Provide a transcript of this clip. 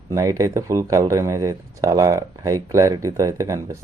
Night అయితే full colour image అయితే చాలా హై క్లారిటీతో అయితే కనిపిస్తుంది.